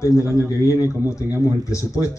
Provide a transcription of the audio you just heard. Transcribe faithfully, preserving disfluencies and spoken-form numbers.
Depende del año que viene cómo tengamos el presupuesto.